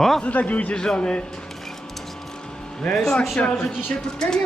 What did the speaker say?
Co taki ucieszony? No ja już myślałem, że dzisiaj pod